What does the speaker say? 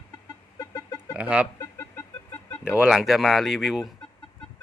นะครับ เดี๋ยววันหลังจะมารีวิว